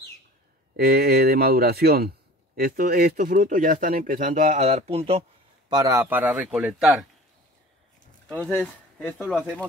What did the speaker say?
de maduración. Estos frutos ya están empezando a dar punto para recolectar. Entonces, esto lo hacemos.